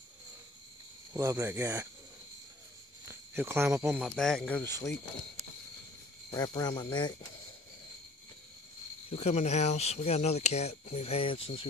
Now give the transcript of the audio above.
Love that guy. He'll climb up on my back and go to sleep. Wrap around my neck. He'll come in the house. We got another cat we've had since we